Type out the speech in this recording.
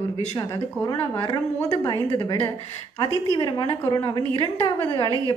ஒரு விஷயம், அதாவது கொரோனா வரும்போது பயந்ததை விட அதிதீவிரமான கொரோனாவின் இரண்டாவது அலை.